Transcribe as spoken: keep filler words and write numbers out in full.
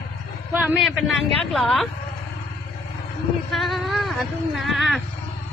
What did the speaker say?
ว่าแม่เป็นนางยักษ์เหรอ นี่ค่ะ ทุ่งนา